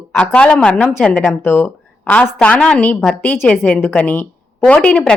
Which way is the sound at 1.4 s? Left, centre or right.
Left.